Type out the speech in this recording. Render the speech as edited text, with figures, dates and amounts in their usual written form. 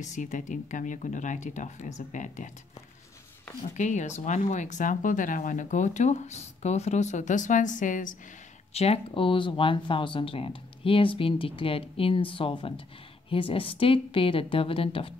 Receive that income, you're going to write it off as a bad debt. Okay, here's one more example that I want to go through. So this one says Jack owes 1,000 rand. He has been declared insolvent. His estate paid a dividend of